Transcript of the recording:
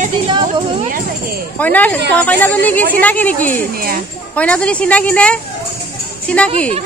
কইনাজনী কি চিনাকি নেকি? কইনাজনী চিনাকি নে? চিনাকি।